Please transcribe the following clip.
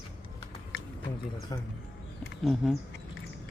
ต้องทีละข้าง อือฮึ